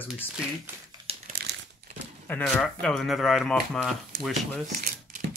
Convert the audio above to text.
As we speak. That was another item off my wish list.